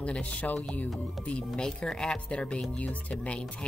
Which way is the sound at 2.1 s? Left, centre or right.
Left.